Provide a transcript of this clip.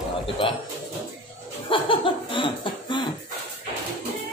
Diba?